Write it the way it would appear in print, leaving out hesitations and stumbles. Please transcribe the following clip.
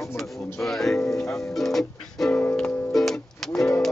Mal vorbei.